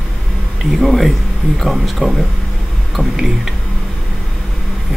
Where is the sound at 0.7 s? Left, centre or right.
Centre.